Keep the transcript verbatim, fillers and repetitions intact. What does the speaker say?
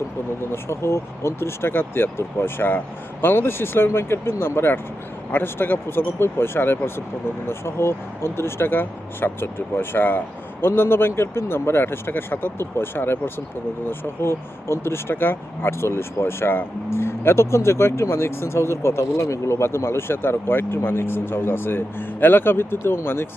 প্রণোদনা সহ উনত্রিশ টাকা তিয়াত্তর পয়সা। বাংলাদেশ ইসলামী ব্যাংকের পিন নাম্বারে আঠাশ টাকা পঁচানব্বই পয়সা, আড়াই পার্সেন্ট প্রণোদনা সহ উনত্রিশ টাকা সাতষট্টি পয়সা। অন্যান্য ব্যাংকের পিন নাম্বারে আঠাশ টাকা সাতাত্তর পয়সা, আড়াই পার্সেন্ট প্রণোদনা সহ উনত্রিশ টাকা আটচল্লিশ পয়সা। এতক্ষণ যে কয়েকটি মানি এক্সচেঞ্জ হাউসের কথা বললাম, এগুলো বাদে মালয়েশিয়াতে আরও কয়েকটি money exchange house আছে। এলাকা ভিত্তিতে এবং মানি।